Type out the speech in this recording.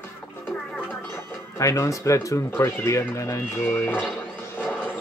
I know in Splatoon Part 3 I'm gonna enjoy.